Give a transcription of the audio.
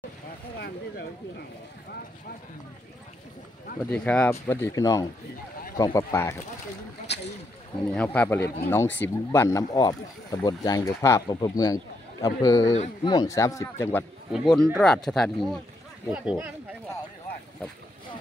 สวัสดีครับสวัสดีพี่น้อง กองประปาครับ วันนี้เขาพาไปเล่นน้องสิมบ้านน้ำอ้อมตำบลยางอยู่ภาพอำเภอเมืองอำเภอม่วง30จังหวัดอุบลราชธานีโอ้โห ครับ